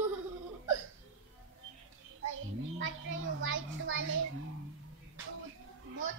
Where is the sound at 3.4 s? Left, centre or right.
Right.